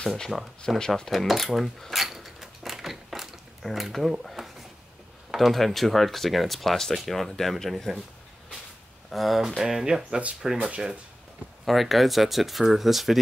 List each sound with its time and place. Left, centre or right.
0.0 s speech: centre
1.1 s a sound: centre
5.3 s speech: centre
9.1 s speech: centre
11.6 s speech: centre